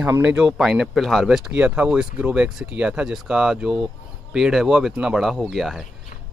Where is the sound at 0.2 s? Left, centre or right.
Centre.